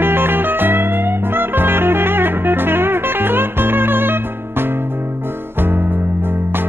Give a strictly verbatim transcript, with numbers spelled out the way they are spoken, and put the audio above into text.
(no speech)